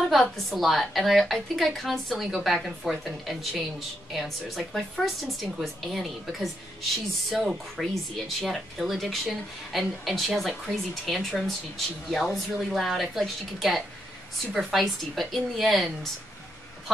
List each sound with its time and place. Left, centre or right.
0.0 s speech: centre